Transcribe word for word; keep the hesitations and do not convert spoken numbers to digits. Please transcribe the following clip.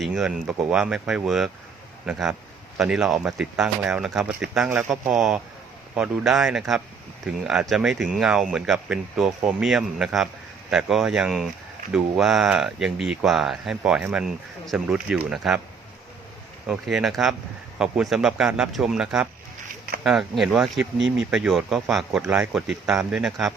เงิน ปรากฏว่าไม่ค่อย work นะครับ ตอนนี้เราเอามาติดตั้งแล้วนะครับมาติดตั้งแล้วก็พอพอดูได้นะครับ ถึงอาจจะไม่ถึงเงาเหมือนกับเป็นตัวโครเมียมนะครับ แต่ก็ยังดูว่ายังดีกว่าให้ปล่อยให้มันชำรุดอยู่นะครับ โอเคนะครับ ขอบคุณสำหรับการรับชมนะครับ หากเห็นว่าคลิปนี้มีประโยชน์ก็ฝากกดไลค์กดติดตามด้วยนะครับ